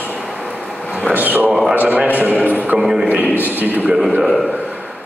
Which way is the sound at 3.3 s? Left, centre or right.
Right.